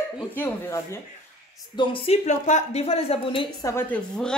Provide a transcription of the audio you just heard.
Ok, on verra bien. Donc, s'il pleure pas devant les abonnés, ça va être vraiment.